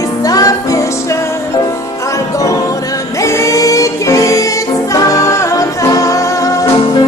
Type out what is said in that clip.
Sufficient. I'm gonna make it somehow.